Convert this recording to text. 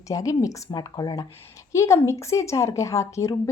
ರೀತಿಯಾಗಿ ಮಿಕ್ಸ್ ಮಾಡ್ಕೊಳ್ಳೋಣ. ಈಗ ಮಿಕ್ಸಿ ಜಾರ್ಗೆ ಹಾಕಿ ರುಬ್ಬಿ.